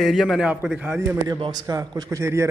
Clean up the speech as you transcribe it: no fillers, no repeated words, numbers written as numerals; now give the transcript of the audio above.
Area मैंने आपको दिखा दिया मीडिया बॉक्स का, कुछ कुछ एरिया।